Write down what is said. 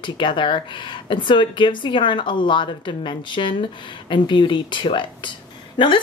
Together. And so it gives the yarn a lot of dimension and beauty to it. Now this